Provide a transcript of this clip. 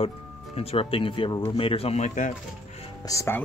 Interrupting if you have a roommate or something like that, a spouse.